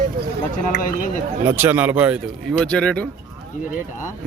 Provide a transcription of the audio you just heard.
1,45,000 చెప్తా. 1,45,000. ఇవి వచ్చే రేటు? ఇది రేటా?